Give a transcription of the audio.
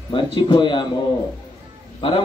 మర్చిపోయామో.